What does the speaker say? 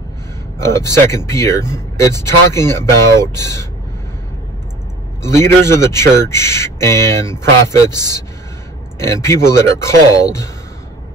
Of 2 Peter, it's talking about leaders of the church and prophets and people that are called.